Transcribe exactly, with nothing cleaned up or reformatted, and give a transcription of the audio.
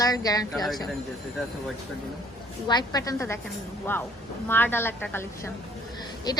Guarantee আছে। Guarantee আছে। এটা আছে white pattern. White প্যাটার্নটা দেখেন, ওয়াও, মার্ডাল একটা কালেকশন। এটা।